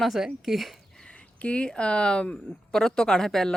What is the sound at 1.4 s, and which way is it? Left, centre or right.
Speech, centre.